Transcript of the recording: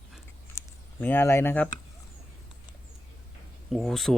เนื้ออะไรนะครับ โอ้โหส